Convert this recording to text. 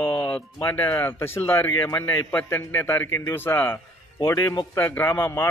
ಮಾನ್ಯ ತಹಶೀಲ್ದಾರ್ಗೆ ಮೊನ್ನೆ 28ನೇ ತಾರೀಕಿನ ದಿವಸ ಪೋಡಿ ಮುಕ್ತ ಗ್ರಾಮ.